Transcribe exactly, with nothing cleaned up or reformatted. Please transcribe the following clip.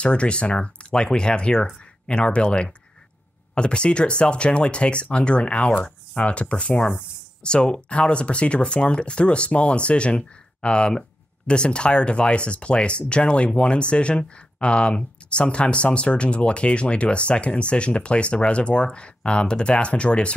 Surgery center like we have here in our building. Uh, the procedure itself generally takes under an hour uh, to perform. So how does the procedure performed? Through a small incision, um, this entire device is placed. Generally one incision. Um, sometimes some surgeons will occasionally do a second incision to place the reservoir, um, but the vast majority of